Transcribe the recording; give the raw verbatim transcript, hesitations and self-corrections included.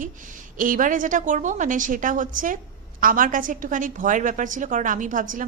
এইবারে যেটা করব মানে সেটা হচ্ছে আমার কাছে একটুখানি ভয়ের ব্যাপার ছিল, কারণ আমি ভাবছিলাম।